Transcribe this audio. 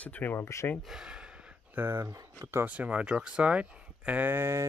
21%, the potassium hydroxide, and